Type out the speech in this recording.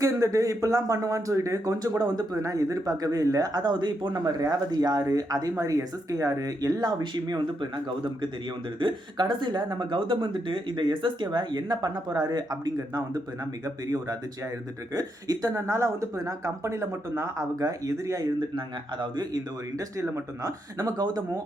இருந்துட்டு இப்படிலாம் பண்ணுவான்னு சொல்லிட்டு கொஞ்சம் கூட வந்து பார்த்தீங்கன்னா எதிர்பார்க்கவே இல்லை. அதாவது இப்போ நம்ம ரேவதி யாரு, அதே மாதிரி எஸ்எஸ்கே யாரு, எல்லா விஷயமே வந்து பார்த்தீங்கன்னா கௌதம்க்கு தெரிய வந்துடுது. கடைசியில நம்ம கௌதம் வந்துட்டு இந்த எஸ்எஸ்கேவை என்ன பண்ண போறாரு அப்படிங்கிறது தான் வந்து பார்த்தீங்கன்னா மிகப்பெரிய ஒரு அதிர்ச்சியா இருந்துட்டு இருக்கு. இத்தனை நாளா வந்து பார்த்தீங்கன்னா கம்பெனில மட்டும்தான் அவங்க எதிரியா இருந்துட்டு இருந்தாங்க. அதாவது இந்த ஒரு இண்டஸ்ட்ரியில மட்டும்தான் நம்ம கௌதமும்